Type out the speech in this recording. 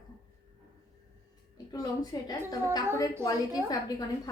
একটু long sweater, তবে কাপড়ের কোয়ালিটি ফ্যাব্রিক অনেক ভালো।